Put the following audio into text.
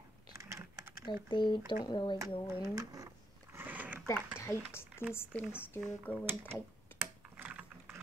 Like, they don't really go in that tight. These things do go in tight.